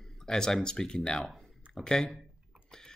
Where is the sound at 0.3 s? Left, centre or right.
Centre.